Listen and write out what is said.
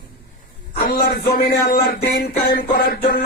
আল্লাহর জমিনে আল্লাহর দ্বীন কায়েম করার জন্য।